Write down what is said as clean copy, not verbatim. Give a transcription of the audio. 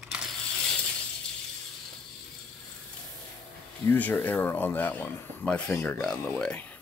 User error on that one. My finger got in the way.